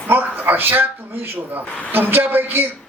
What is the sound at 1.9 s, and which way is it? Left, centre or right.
Speech, right.